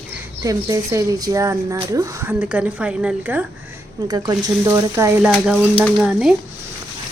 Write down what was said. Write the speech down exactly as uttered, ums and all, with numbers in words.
తెంపేసే విజయ అన్నారు. అందుకని ఫైనల్గా ఇంకా కొంచెం దూరకాయలాగా ఉండంగానే.